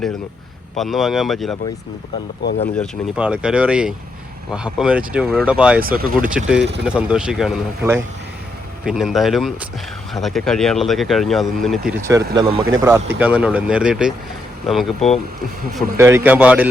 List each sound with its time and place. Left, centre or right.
0.8 s speech: centre
2.7 s speech: centre
6.0 s speech: right
6.3 s speech: centre
12.0 s speech: centre